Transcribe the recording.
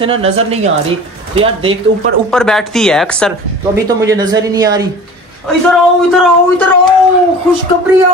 ना नजर नहीं आ रही। तो यार देख, तो ऊपर ऊपर बैठती है अक्सर, तो अभी तो मुझे नजर ही नहीं आ रही। इधर आओ, इधर आओ, इधर आओ, खुशखबरी।